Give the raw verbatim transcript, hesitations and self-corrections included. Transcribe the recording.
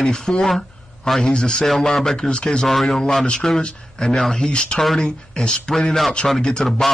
ninety-four. All right, he's the Sam linebacker in this case, already on the line of scrimmage, and now he's turning and sprinting out, trying to get to the bottom.